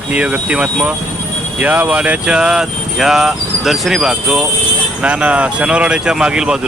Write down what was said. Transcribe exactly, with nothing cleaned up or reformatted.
उल्लेखनीय व्यक्तिमत्व. या वाड्याच्या ह्या दर्शनी भाग जो नाना शनिवारवाड्याच्या मागील बाजूला.